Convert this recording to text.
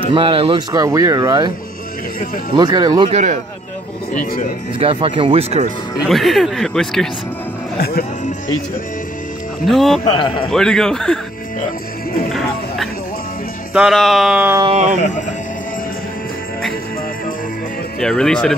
Man, it looks quite weird, right? Look at it, look at it. Eat it. It's got fucking whiskers. Whiskers. Eat it. No! Where'd it go? Ta-da! Yeah, release it.